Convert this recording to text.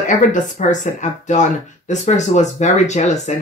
Whatever this person have done, this person was very jealous and